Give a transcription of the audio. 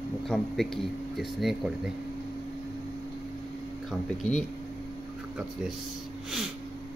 もう完璧ですね、これね。完璧に復活です。